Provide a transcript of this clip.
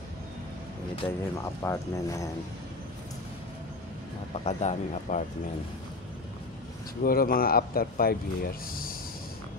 Kita niyo yung mga apartment na yan. Napakadaming apartment. Siguro mga after 5 years.